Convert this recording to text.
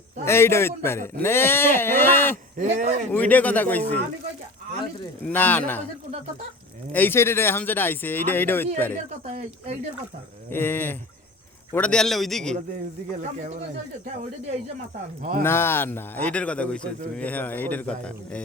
এইটা হইতে পারে নে, উইডে কথা কইছে। না না, এই সাইডে এখন যেটা আইছে এইটা হইতে পারে। এইটার কথা। এ ওটা দেয়ালে ওইদিকে। না না, এইটার কথা কইছো তুমি, হ্যাঁ এইটার কথা।